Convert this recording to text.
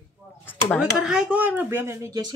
Ito ba? We can hi ko ano ba ni Jesse.